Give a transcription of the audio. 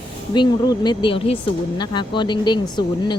วิ่งรูดเม็ดเดียวที่0นะคะ ก็เด้งๆ0